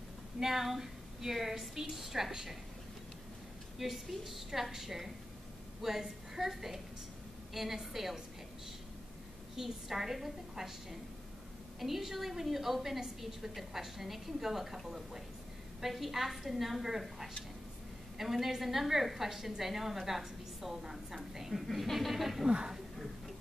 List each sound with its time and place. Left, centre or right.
0.4 s a woman's voice: centre
3.7 s a woman's voice: centre
9.6 s a woman's voice: centre
22.5 s a woman's voice: centre